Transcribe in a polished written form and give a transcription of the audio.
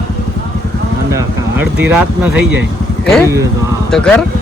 અડધી રાતના થઈ જાય. હે? તો કર.